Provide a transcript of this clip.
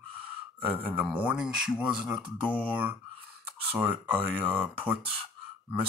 And in the morning she wasn't at the door. So I put Miss.